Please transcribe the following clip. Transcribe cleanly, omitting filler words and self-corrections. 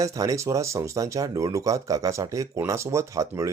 स्थानिक स्वराज संस्थांच्या निवडणुकात काका साठे कोणासोबत हातमिळवणी?